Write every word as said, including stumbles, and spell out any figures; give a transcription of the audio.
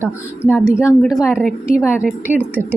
പിന്നെ അധികം അങ്ങോട്ട് വരട്ടി വരട്ടി എടുത്തിട്ട്.